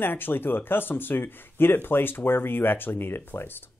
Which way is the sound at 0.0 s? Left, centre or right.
Left.